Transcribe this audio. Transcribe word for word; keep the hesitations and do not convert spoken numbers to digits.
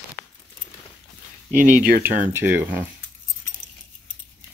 You need your turn too, huh?